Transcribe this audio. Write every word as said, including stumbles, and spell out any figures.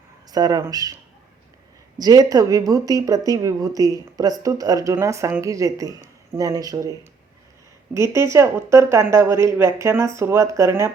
सारांश. जेथ विभूती प्रतिविभूती प्रस्तुत अर्जुना सांगिजेते. ज्ञानेश्वरी. गीतेच्या उत्तरकांडावरील व्याख्यानास सुरुवात करण्या.